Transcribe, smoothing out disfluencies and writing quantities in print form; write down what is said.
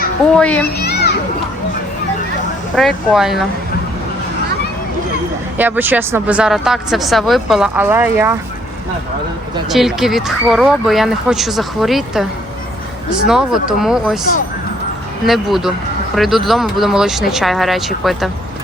Напої. Прикольно. Я би, чесно, би зараз так це все випила, але я тільки від хвороби, я не хочу захворіти знову, тому ось не буду. Прийду додому, буду молочний чай гарячий пити.